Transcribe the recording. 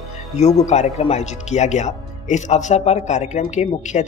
योग कार्यक्रम आयोजित किया गया। इस अवसर पर कार्यक्रम के मुख्य